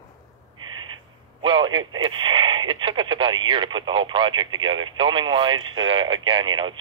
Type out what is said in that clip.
Well, it took us about a year to put the whole project together. Filming-wise, again, you know,